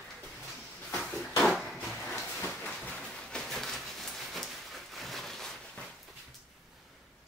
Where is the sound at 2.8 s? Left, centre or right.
Centre.